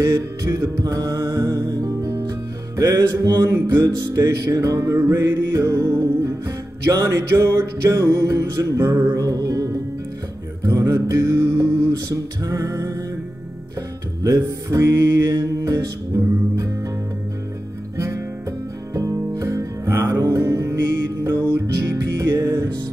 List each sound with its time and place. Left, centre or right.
0.0 s music: right
3.4 s music: right
4.7 s music: right
10.6 s mantra: right
12.4 s music: right
14.2 s music: right
17.9 s music: right